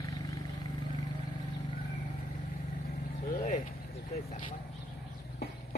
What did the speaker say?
เคยสักมา